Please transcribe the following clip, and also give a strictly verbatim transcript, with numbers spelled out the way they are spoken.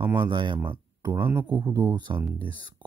浜田山虎の子不動産です。